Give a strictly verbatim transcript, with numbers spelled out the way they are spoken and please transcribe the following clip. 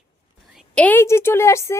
এই যে চলে আসছে।